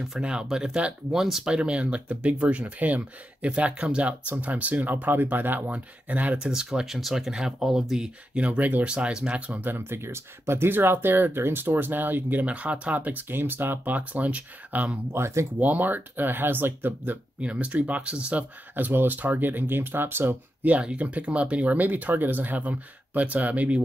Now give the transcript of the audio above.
For now. But if that one Spider-Man, like the big version of him, if that comes out sometime soon, I'll probably buy that one and add it to this collection so I can have all of the, you know, regular size Maximum Venom figures. But these are out there. They're in stores now. You can get them at Hot Topics, GameStop, BoxLunch. I think Walmart has like the you know, mystery boxes and stuff, as well as Target and GameStop. So yeah, you can pick them up anywhere. Maybe Target doesn't have them, but maybe